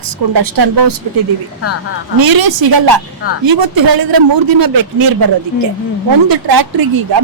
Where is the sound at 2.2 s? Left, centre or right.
Right.